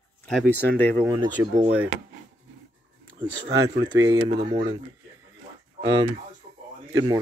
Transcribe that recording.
Happy Sunday, everyone. It's your boy. It's 5:23 a.m. in the morning. Good morning.